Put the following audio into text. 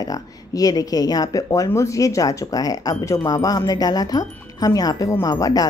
ये देखिए यहाँ पे ऑलमोस्ट ये जा चुका है। अब जो मावा हमने डाला था हम यहाँ पे वो मावा डाल।